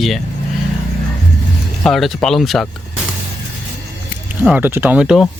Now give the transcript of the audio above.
আর এটা হচ্ছে পালং শাক, আর এটা হচ্ছে টমেটো।